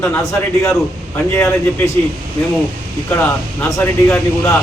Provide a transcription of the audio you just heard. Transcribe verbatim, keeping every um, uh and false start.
నర్సారెడ్డి గారు పనిచేయాలని చెప్పేసి మేము ఇక్కడ నర్సారెడ్డి గారిని కూడా.